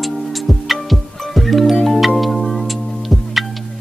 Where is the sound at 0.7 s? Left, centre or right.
Centre.